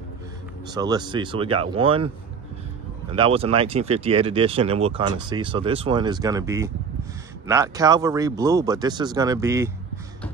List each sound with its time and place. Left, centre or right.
0.7 s speech: centre
3.1 s speech: centre